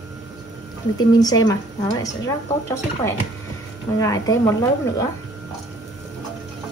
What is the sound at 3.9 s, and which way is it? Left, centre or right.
Speech, centre.